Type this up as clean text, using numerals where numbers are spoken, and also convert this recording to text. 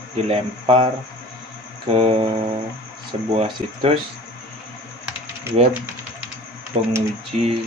dilempar ke sebuah situs web penguji.